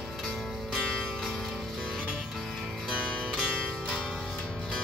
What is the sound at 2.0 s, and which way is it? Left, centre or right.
Music, right.